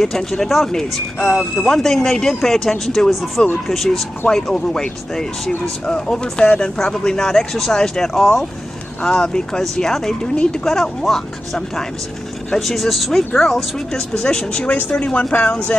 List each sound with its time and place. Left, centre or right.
0.0 s speech: centre
5.9 s speech: centre
9.0 s speech: centre
13.9 s speech: centre